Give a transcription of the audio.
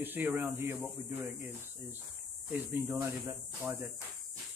You see around here what we're doing is being donated by that.